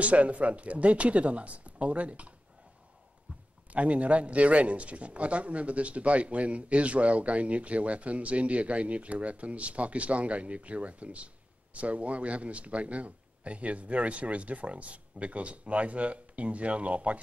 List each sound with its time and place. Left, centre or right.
0.0 s speech: right
3.7 s speech: right